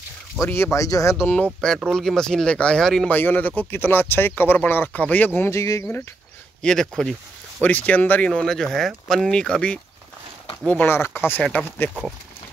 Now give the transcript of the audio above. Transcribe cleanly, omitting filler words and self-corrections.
और ये भाई जो है दोनों पेट्रोल की मशीन लेकर आए हैं। और इन भाइयों ने देखो कितना अच्छा एक कवर बना रखा। भैया घूम जाइए एक मिनट, ये देखो जी। और इसके अंदर इन्होंने जो है पन्नी का भी वो बना रखा सेटअप, देखो।